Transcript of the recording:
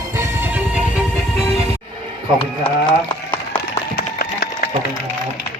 ขอบคุณครับ ขอบคุณครับ